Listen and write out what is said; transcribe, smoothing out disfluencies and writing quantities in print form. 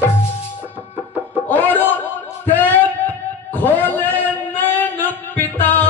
और ते खोले नैन पिता।